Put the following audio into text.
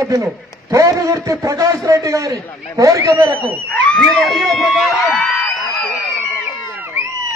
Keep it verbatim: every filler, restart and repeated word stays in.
సభ్యులు తోపుదుర్తి ప్రకాష్ రెడ్డి గారి కోరిక మేరకు నేను అడిగిన ప్రకారం.